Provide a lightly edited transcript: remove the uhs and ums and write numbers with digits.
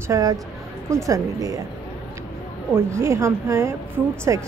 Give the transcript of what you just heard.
अच्छा है, आज full sunny day है। और ये हम हैं फ्रूट सेक्शन।